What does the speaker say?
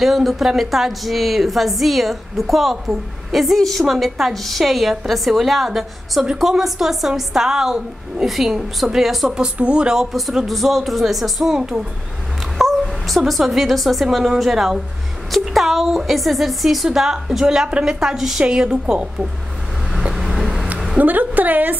Olhando para a metade vazia do copo? Existe uma metade cheia para ser olhada sobre como a situação está, enfim, sobre a sua postura ou a postura dos outros nesse assunto? Ou sobre a sua vida, a sua semana no geral? Que tal esse exercício de olhar para a metade cheia do copo? Número 3.